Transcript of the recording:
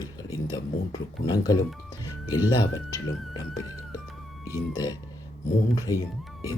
இந்த மூன்று குணங்களும் எல்லாவற்றிலும் இடம்பெறுகின்றது. இந்த மூன்றையும்.